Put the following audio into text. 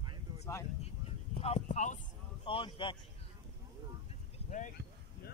2, ab, aus und weg. Weg.